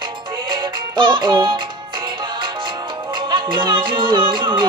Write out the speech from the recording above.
Oh oh.